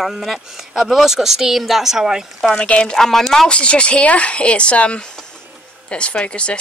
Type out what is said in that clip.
In a minute. I've also got Steam, that's how I buy my games. And my mouse is just here. It's, let's focus this.